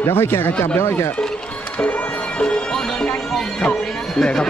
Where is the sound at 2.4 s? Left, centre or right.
Centre.